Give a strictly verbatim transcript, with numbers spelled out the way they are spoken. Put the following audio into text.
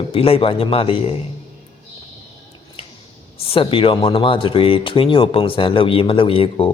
ပေးလိုက်ပါညီမလေးရဲ့။ဆက်ပြီးတော့မောင်နှမတွေထွေးညိုပုံစံလုပ်ရေးမလုပ်ရေးကို။